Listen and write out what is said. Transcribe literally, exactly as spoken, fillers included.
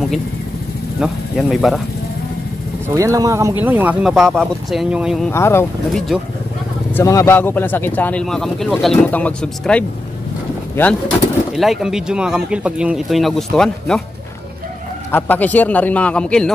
Kamukil, no? Yan, may bara. So yan lang mga kamukil, no, yung aking mapapaabot sa inyo ngayong araw na video. Sa mga bago pa lang sa aking channel mga kamukil, huwag kalimutang mag-subscribe. Yan. I-like ang video mga kamukil pag yung ito'y nagustuhan, no? At paki-share na rin mga kamukil, no?